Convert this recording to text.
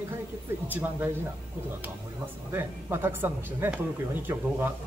解決で一番大事なことだとは思いますので、たくさんの人にね、届くように今日動画。